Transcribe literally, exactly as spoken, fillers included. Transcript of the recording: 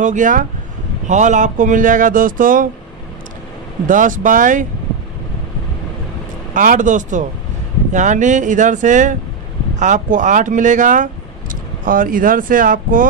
हो गया। हॉल आपको मिल जाएगा दोस्तों दस बाई आठ दोस्तों, यानी इधर से आपको आठ मिलेगा और इधर से आपको।